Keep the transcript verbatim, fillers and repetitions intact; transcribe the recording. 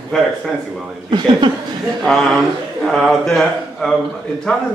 Very expensive one, it became. um, uh, the um, Italian.